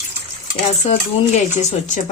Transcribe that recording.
हे असं धुवून घ्यायचे स्वच्छ.